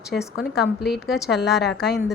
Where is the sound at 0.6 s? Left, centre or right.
Left.